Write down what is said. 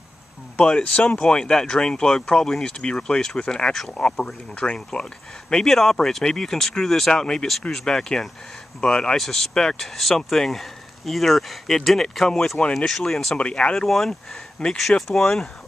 But at some point, that drain plug probably needs to be replaced with an actual operating drain plug. Maybe it operates, maybe you can screw this out, maybe it screws back in. But I suspect something, either it didn't come with one initially and somebody added one, makeshift one,